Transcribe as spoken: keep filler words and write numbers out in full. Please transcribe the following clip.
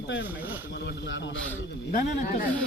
नाही नाही नाही, तसं नाही.